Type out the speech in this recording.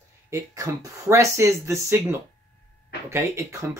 It compresses the signal. Okay? It compresses.